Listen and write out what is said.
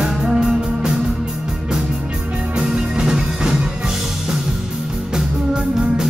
Run.